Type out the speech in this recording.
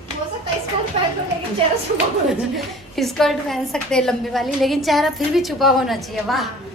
हो सकता है स्कर्ट पहन लो लेकिन चेहरा छुपा होना चाहिए। स्कर्ट पहन सकते हैं लंबी वाली, लेकिन चेहरा फिर भी छुपा होना चाहिए। वाह।